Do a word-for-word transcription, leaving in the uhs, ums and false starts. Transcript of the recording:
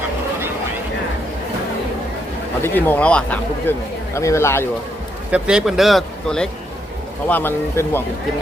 ตอนนี้กี่โมงแล้วอ่ะสามทุ่มครึ่งแล้วมีเวลาอยู่ safe safe กันเด้อตัวเล็ก เพราะว่ามันเป็นห่วงทีม